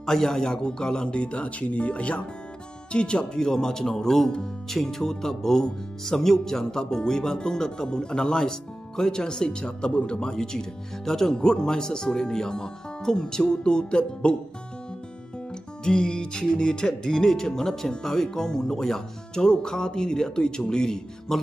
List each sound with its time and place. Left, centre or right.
0.0 s speech: centre
0.6 s speech: left
2.9 s speech: left
3.3 s speech: centre
10.3 s speech: centre; by 14.3 s left
15.8 s speech: left; by 19.0 s centre
19.3 s speech: left
21.3 s speech: centre